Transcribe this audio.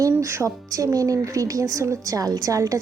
সবচেয়ে main ingredients হলো চাল। চালটা।